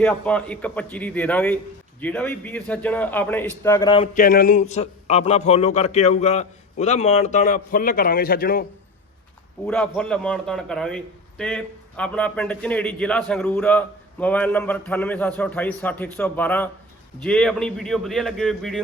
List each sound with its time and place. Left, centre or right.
0.0 s a man's voice: centre; by 8.6 s left
9.6 s a man's voice: centre